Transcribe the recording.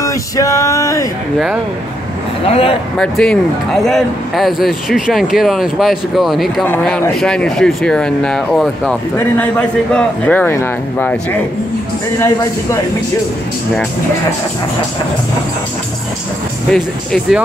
Shine. Yeah. Another. Martin again has a shoe shine kit on his bicycle, and he come around and shine your shoes here in Olesalta. Very nice bicycle. Very nice bicycle. Hey, very nice bicycle. Me too. Yeah. He's the